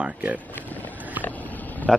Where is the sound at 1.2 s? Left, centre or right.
Left.